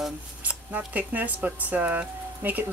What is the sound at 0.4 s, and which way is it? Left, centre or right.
Speech, right.